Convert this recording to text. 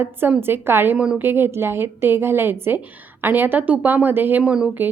5 चमचे काळे मनुके घेतले आहेत ते घालायचे आणि आता तुपामध्ये हे मनुके.